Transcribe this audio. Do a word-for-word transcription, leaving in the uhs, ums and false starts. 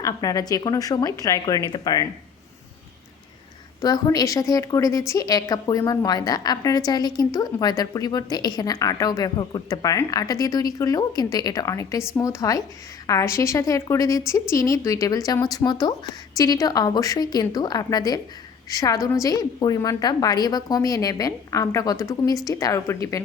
আপনারা যে কোনো সময় ট্রাই করে নিতে পারেন। তো এখন এর সাথে অ্যাড করে দিচ্ছি এক কাপ পরিমাণ ময়দা। আপনারা চাইলে কিন্তু ময়দার পরিবর্তে এখানে আটাও ব্যবহার করতে পারেন। আটা দিয়ে তৈরি করলেও কিন্তু এটা অনেকটা স্মুথ হয়। আর সেই সাথে অ্যাড করে দিচ্ছি চিনি দুই টেবিল চামচ মতো। চিনিটা অবশ্যই কিন্তু আপনাদের স্বাদ অনুযায়ী পরিমাণটা বাড়িয়ে বা কমিয়ে নেবেন, আমটা কতটুকু মিষ্টি তার উপর ডিপেন্ড।